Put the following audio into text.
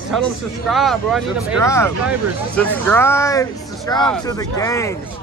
Tell them subscribe, bro. I need them 80 subscribers. Subscribe to the gang.